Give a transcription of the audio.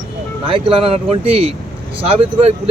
నాయకులైనటువంటి Savitribai.